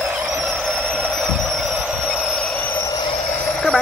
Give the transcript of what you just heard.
Các bạn.